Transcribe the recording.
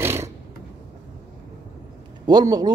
Walmaqluubu.